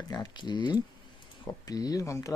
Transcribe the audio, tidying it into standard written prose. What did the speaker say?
Pegar aqui, copia, vamos